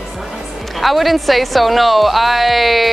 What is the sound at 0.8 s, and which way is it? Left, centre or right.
Speech, centre.